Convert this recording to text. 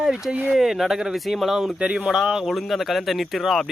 விஜயே நடக்கிற விஷயமெல்லாம் உனக்கு தெரியுமாடா, ஒழுங்கா அந்த கல்யாணத்தை நிறுத்திடுறா.